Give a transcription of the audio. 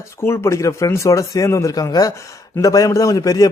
School படிக்கிற ஃப்ரெண்ட்ஸோட சேர்ந்து வந்திருக்காங்க. இந்த பையன் மட்டும் தான் கொஞ்சம் பெரிய.